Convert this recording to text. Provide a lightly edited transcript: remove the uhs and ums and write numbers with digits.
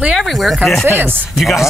Everywhere. Come see us. You guys.